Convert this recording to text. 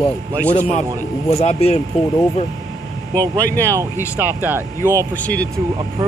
Well, what am I? Was I being pulled over? Well, right now he stopped that. You all proceeded to approach.